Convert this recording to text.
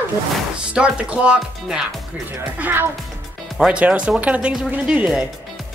Start the clock now. Come here, Taylor. Ow. All right, Taylor, so what kind of things are we going to do today?